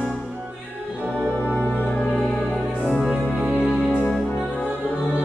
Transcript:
With the Holy Spirit.